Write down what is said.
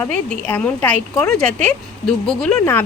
এমন টাইট করো যাতে দুব্বগুলো না।